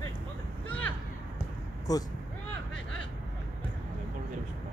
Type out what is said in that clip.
Good. 왼발로 때리고 싶다.